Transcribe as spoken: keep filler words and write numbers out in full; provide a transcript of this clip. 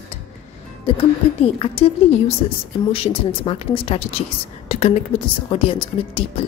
The company actively uses emotions in its marketing strategies to connect with its audience on a deeper